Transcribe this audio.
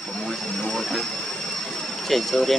6សំណួរទៅ។ ចេះចូលរៀន។